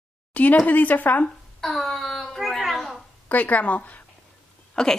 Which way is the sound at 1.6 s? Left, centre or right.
Centre.